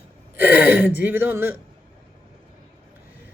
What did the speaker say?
ജീവിതം ഒന്ന്.